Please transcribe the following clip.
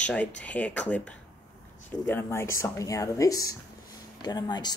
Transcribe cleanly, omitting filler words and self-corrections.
Shaped hair clip. We're going to make something out of this. Going to make